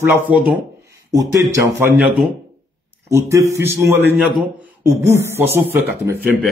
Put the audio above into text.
Fila fɔ dɔn, o tɛ janfa ɲɛdɔn, o tɛ fisuwale ɲɛdɔn, u b'u faso fɛ ka tɛmɛ fɛn bɛɛ.